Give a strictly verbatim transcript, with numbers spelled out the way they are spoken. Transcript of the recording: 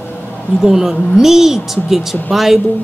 You're gonna need to get your Bible.